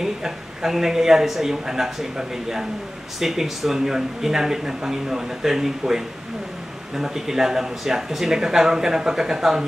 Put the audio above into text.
Ang nangyayari sa iyong anak, sa iyong pamilya, stepping stone yun, ginamit ng Panginoon na turning point na makikilala mo siya. Kasi nagkakaroon ka ng pagkakataon.